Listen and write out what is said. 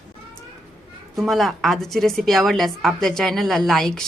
तुम्हाला आजची रेसिपी आवडल्यास आपल्या चॅनलला लाईक.